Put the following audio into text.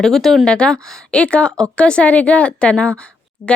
అడుగుతూ ఉండగా ఇక ఒక్కసారిగా తన.